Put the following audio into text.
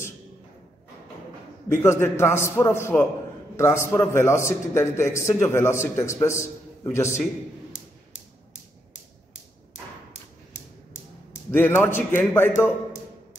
Because the transfer of velocity, that is the exchange of velocity takes place. You just see the energy gained by the